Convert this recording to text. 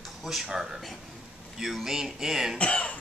Push harder. You lean in.